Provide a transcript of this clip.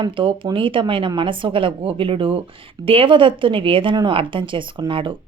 పునీతమైన మనసు గల గోబిలుడు దేవదత్తుని వేదనను అర్థం చేసుకున్నాడు.